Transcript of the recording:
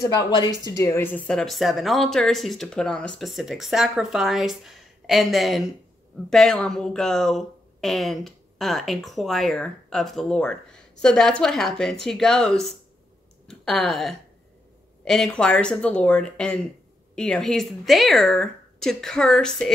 About what he's to do. He's to set up 7 altars. He's to put on a specific sacrifice. And then Balaam will go and inquire of the Lord. So that's what happens. He goes and inquires of the Lord. And, you know, he's there to curse.